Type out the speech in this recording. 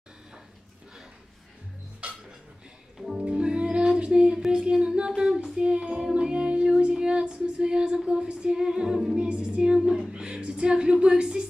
Мои радужные брызги на нотном листе, моя иллюзия отсутствия замков и стен. Вместе с тем в сетях любых систем.